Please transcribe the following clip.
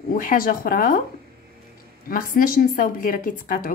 وحاجه أخرى ما خصناش نساو بلي راه كيتقاطعوا.